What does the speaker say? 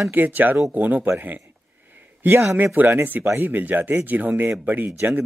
के चारों कोनों पर हैं। या हमें पुराने सिपाही मिल जाते जिन्होंने बड़ी जंग।